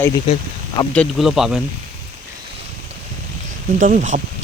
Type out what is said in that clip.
এই দিকের আপডেটগুলো পাবেন। কিন্তু আমি।